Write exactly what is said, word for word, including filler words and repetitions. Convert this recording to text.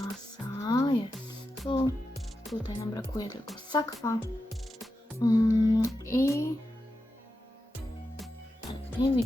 Masa jest tu. Tutaj nam brakuje tylko sakwa. Mm, I nie.